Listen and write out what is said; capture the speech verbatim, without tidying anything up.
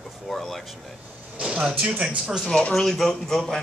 Before Election Day? Uh, two things. First of all, early vote and vote by